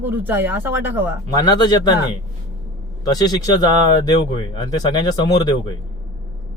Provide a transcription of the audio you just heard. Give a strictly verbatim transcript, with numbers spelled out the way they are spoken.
करूचा आहे असा वाटा खवा. मनातच येता नाही तशी शिक्षा जा देव होय आणि ते सगळ्यांच्या समोर देव होय.